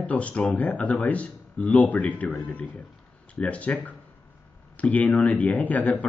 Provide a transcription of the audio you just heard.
तो स्ट्रॉन्ग है, otherwise low predictive validity है। Let's check. ये इन्होंने दिया है कि अगर